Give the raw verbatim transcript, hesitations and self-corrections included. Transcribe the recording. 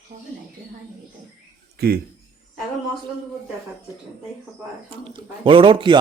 হবে না, ট্রেন হয়নি তাই। কি? এখন মসলন্দপুর দেখাচ্ছে ট্রেন, তাই সংহতি পাই। ওর ওর কি?